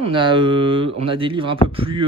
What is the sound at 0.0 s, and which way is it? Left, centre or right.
Speech, centre.